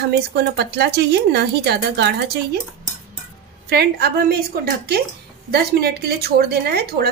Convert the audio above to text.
हमें इसको ना पतला चाहिए ना ही ज़्यादा गाढ़ा चाहिए। फ्रेंड, अब हमें इसको ढक के 10 मिनट के लिए छोड़ देना है थोड़ा।